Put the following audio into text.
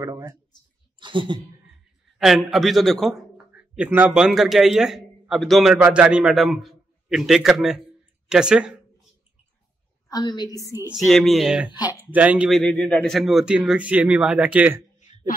मैं। एंड अभी तो देखो इतना बंद करके आई है, अभी 2 मिनट बाद जा रही है मैडम इनटेक करने। कैसे? अभी मेरी CME है, जाएंगी वही रेडिएंट एडिशन में होती है इन लोग CME, वहां जाके।